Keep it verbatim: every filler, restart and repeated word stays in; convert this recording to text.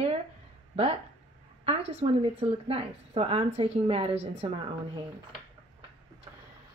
But I just wanted it to look nice, so I'm taking matters into my own hands.